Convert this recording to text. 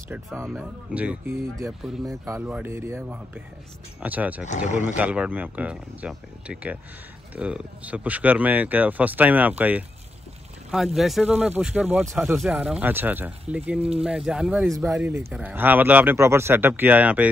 State farm है जो कि जयपुर में कालवाड़ एरिया है, वहाँ पे है। अच्छा, जयपुर में कालवाड़ में आपका जहाँ पे, ठीक है। तो सर पुष्कर में क्या फर्स्ट टाइम है आपका ये? हाँ, वैसे तो मैं पुष्कर बहुत सालों से आ रहा हूँ। अच्छा, लेकिन मैं जानवर इस बार ही लेकर आया हूँ। हाँ, मतलब आपने प्रॉपर सेटअप किया है यहाँ पे।